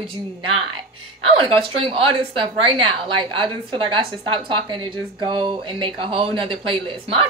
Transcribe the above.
You not? I want to go stream all this stuff right now. Like, I just feel like I should stop talking and just go and make a whole nother playlist. My